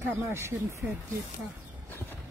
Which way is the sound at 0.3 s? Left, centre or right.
Right.